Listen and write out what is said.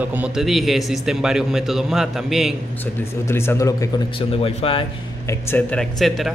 Como te dije, existen varios métodos más también, utilizando lo que es conexión de Wi-Fi, etcétera, etcétera.